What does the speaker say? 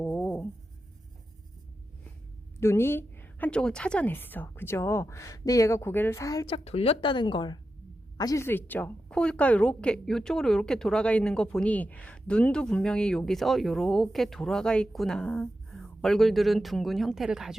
눈이 한쪽은 찾아냈어. 그죠? 근데 얘가 고개를 살짝 돌렸다는 걸 아실 수 있죠? 코가 요렇게 요쪽으로 요렇게 돌아가 있는 거 보니 눈도 분명히 여기서 요렇게 돌아가 있구나. 얼굴들은 둥근 형태를 가지고.